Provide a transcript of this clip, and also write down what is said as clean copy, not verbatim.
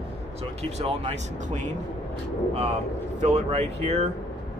So it keeps it all nice and clean. Fill it right here.